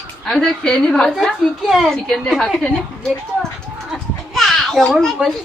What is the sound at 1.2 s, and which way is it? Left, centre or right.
A woman's voice, centre.